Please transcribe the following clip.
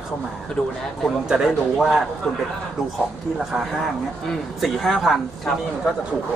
เข้ามา มาดูนะ คุณจะได้รู้ว่าคุณไปดูของที่ราคาห้างเนี้ย อืม 4-5 พันที่นี่มันก็จะถูกลง